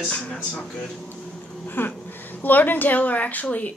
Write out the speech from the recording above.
And that's not good. Lord and Taylor actually.